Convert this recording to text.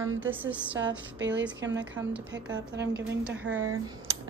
This is stuff Bailey's gonna come to pick up that I'm giving to her.